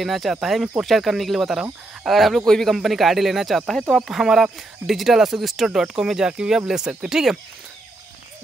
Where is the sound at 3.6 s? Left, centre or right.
Centre.